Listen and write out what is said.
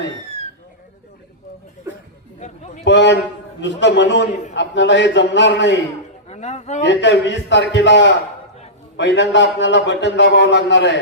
पण नुसतं म्हणून आपल्याला हे जमणार नाही. येत्या 20 तारखेला पहिल्यांदा आपल्याला बटन दाबावं लागणार आहे.